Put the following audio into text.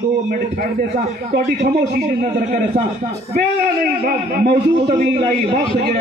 2 minute چھڈ دیساں، تہاڈی خاموشی دی نذر کریساں۔ ویلا نہیں، موضوع طویل آہی، وقت جیہڑا۔